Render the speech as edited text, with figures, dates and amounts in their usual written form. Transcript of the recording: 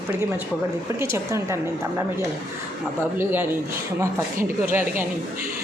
ఎప్పటికీ మర్చిపోకూడదు. ఇప్పటికీ చెప్తూ ఉంటాను నేను తమిళ మీడియాలో, మా బబ్లు కానీ, మా పక్కింటి కుర్రాడు కానీ.